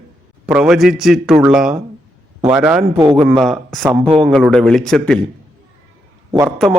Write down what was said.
പ്രവചിച്ചിട്ടുള്ള വരാൻ പോകുന്ന സംഭവങ്ങളുടെ വെളിച്ചത്തിൽ.